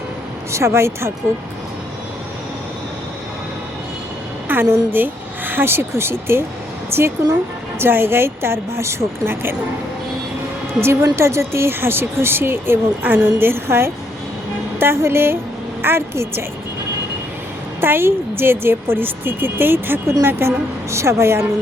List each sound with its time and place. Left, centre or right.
0.5 s a woman's voice: right
4.4 s a woman's voice: right
10.8 s a woman's voice: right
17.7 s a woman's voice: right